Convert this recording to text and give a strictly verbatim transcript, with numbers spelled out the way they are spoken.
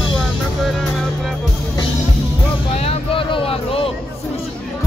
Robva yangorohwa ro.